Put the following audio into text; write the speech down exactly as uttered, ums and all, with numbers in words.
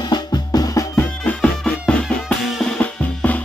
(no speech)